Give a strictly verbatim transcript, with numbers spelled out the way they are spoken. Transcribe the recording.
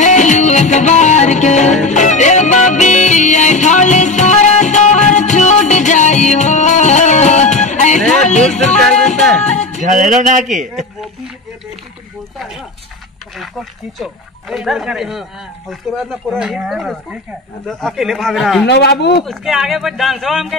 अखबार के ए बबी ऐठल सारा तोहर छूट जाई हो। ऐठल सारा झरेलो ना की। वो भी ये बेटी कुछ बोलता है ना तो उसको खींचो इधर करें। हाँ, उसके बाद ना पूरा हिट करो उसको, अकेले भाग रहा है। बाबू उसके आगे पर डांस हो हमके।